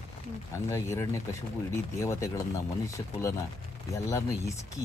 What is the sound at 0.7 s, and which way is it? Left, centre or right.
Speech, centre.